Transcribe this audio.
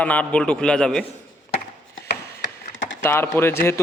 Nut বল্টু খোলা যাবে। তারপরে যেহেতু